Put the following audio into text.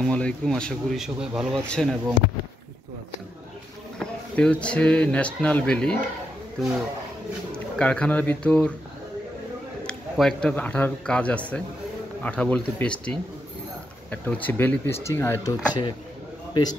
আসসালামু আলাইকুম, আশা করি সবাই ভালো আছেন এবং সুস্থ আছেন। তো হচ্ছে ন্যাশনাল বেলি। তো কারখানার ভিতর কয়েকটা আঠার কাজ আছে। আঠা বলতে পেস্টিং, একটা হচ্ছে বেলি পেস্টিং আর একটা হচ্ছে পেস্ট।